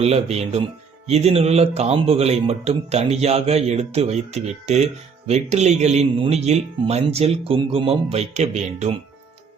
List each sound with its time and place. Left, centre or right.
0.0 s a man's voice: right